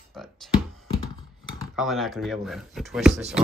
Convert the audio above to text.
But probably not going to be able to twist this